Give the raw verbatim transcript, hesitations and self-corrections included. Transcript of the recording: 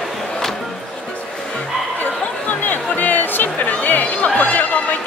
いいですよね。で、本当ね、これシンプルで、今こちら側向いて。